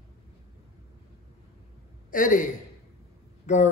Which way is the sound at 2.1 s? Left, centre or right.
Left.